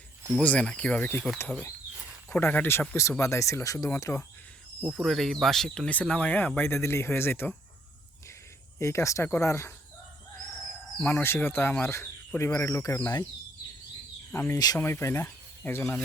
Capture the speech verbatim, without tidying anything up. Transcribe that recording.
বুঝে না কীভাবে কী করতে হবে। খোটাখাটি সব কিছু বাদাই ছিল, শুধুমাত্র উপরের এই বাঁশ একটু নিচে নামাইয়া বাইদা দিলেই হয়ে যেত। এই কাজটা করার মানসিকতা আমার পরিবারের লোকের নাই, আমি সময় পাই না, এই জন্য আমি।